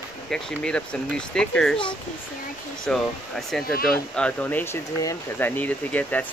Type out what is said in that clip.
He actually made up some new stickers. So I sent a donation to him because I needed to get that.